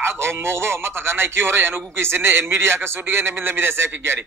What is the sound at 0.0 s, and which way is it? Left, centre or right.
A man's voice, right.